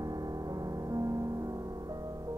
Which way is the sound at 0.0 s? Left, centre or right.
Right.